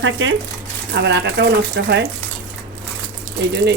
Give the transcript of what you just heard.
থাকে, আবার আটাটাও নষ্ট হয়। এই জন্য।